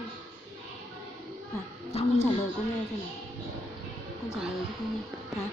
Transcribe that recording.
Hả? Con trả lời cô nghe xem nào. Con trả lời cho cô nghe. Hả?